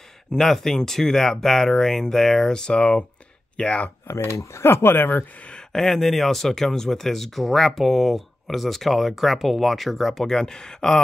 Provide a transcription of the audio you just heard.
Nothing to that Batarang there. So yeah, I mean, whatever. And then he also comes with his grapple, what is this called? A grapple launcher, grapple gun.